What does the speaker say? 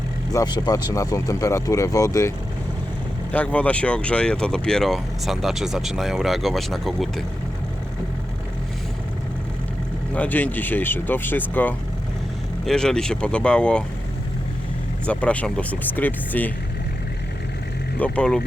Zawsze patrzę na tą temperaturę wody. Jak woda się ogrzeje, to dopiero sandacze zaczynają reagować na koguty. Na dzień dzisiejszy to wszystko. Jeżeli się podobało, zapraszam do subskrypcji, do polubienia.